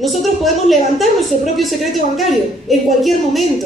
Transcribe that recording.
Nosotros podemos levantar nuestro propio secreto bancario en cualquier momento.